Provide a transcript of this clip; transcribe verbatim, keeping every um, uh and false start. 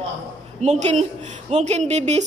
Mungkin mungkin B B.